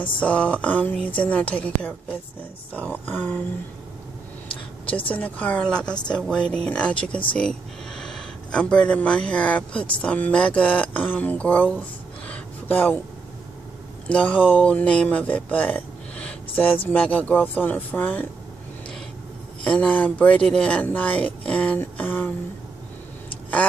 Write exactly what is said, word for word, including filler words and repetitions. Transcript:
So um, he's in there taking care of business. So um, just in the car, like I said, waiting. As you can see, I braided my hair. I put some Mega um, Growth. Forgot the whole name of it, but it says Mega Growth on the front. And I braided it at night, and um, I